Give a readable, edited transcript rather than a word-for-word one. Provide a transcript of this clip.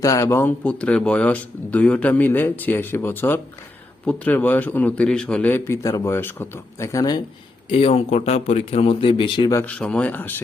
এবং পুত্রের বয়স দুইটা মিলে 86 বছর। পুত্রের বয়স 29 হলে পিতার বয়স কত? এখানে এই অঙ্কটা পরীক্ষার মধ্যে বেশিরভাগ সময় আসে।